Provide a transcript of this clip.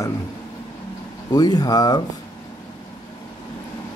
We have.